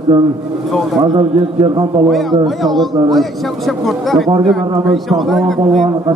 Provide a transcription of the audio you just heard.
Fazilbek Sherxon polvonni shogirdlari. Yuqorgi marramiz Pahlavon polvon.